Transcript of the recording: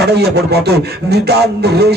लढाई आपण पाहतोय. निदान.